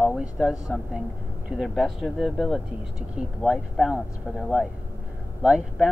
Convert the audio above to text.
Always does something to their best of their abilities to keep life balanced for their life. Life.